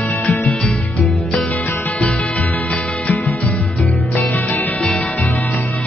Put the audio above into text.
(no speech)